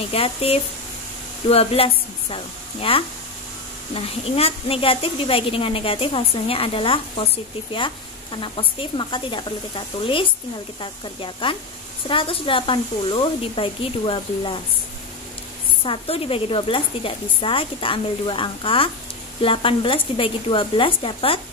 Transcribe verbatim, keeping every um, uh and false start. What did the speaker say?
Negatif dua belas misal ya. Nah, ingat negatif dibagi dengan negatif hasilnya adalah positif ya. Karena positif maka tidak perlu kita tulis, tinggal kita kerjakan. seratus delapan puluh dibagi dua belas. satu dibagi dua belas tidak bisa, kita ambil dua angka. delapan belas dibagi dua belas dapat